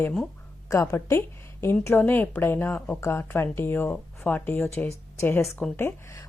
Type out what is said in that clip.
కాబట్టి ఇంట్లోనే ఎప్పుడైనా ఒక 20 40 చేసేసుకుంటే.